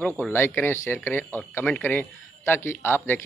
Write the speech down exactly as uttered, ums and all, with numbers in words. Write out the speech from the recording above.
खबरों को लाइक करें, शेयर करें और कमेंट करें ताकि आप देखें।